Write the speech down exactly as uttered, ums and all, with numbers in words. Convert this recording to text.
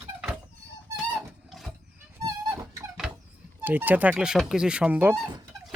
তো ইচ্ছা থাকলে সব কিছু সম্ভব।